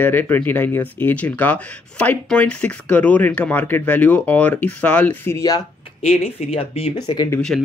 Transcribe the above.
है, 29 years as इनका, 5.6 करोड़ है इनका मार्केट वैल्यू। और इस साल सीरिया ए नहीं सीरिया बी में सेकंड डिवीजन।